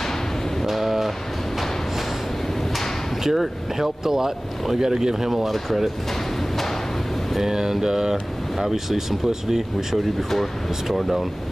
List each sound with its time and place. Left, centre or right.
0.7 s a sound: centre
3.3 s speech: centre
7.4 s speech: centre
10.9 s speech: centre